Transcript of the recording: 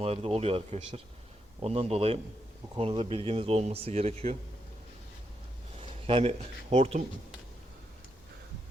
De oluyor arkadaşlar. Ondan dolayı bu konuda bilginiz olması gerekiyor. Yani hortum.